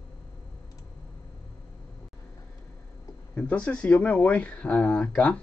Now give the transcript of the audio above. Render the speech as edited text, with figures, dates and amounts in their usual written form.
Entonces, si yo me voy acá.